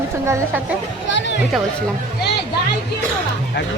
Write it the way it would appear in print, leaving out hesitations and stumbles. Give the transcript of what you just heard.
মিঠুন দাদের সাথে, ওইটা বলছিলাম।